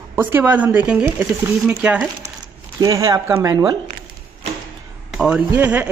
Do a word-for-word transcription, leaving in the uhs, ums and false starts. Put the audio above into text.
उसके बाद हम देखेंगे एसेसरीज में क्या है। ये है आपका मैनुअल और ये है।